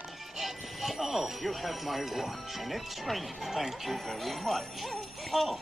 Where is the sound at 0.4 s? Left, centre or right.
Centre.